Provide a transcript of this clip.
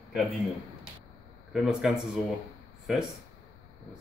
Gardinen. Klemme das Ganze so fest.